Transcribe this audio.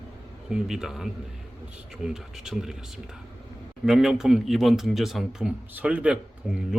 홍비단, 네, 옥수수 종자 추천드리겠습니다. 명명품 2번 등재 상품 설백 복료.